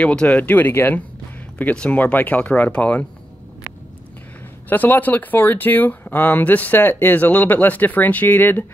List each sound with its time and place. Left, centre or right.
0.0 s speech: centre
4.6 s speech: left